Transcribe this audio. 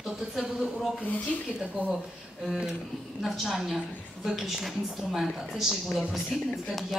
Тобто це були уроки не тільки такого навчання виключно інструмента, це ще й була просвітницька діяльність.